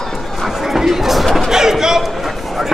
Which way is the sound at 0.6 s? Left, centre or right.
Centre.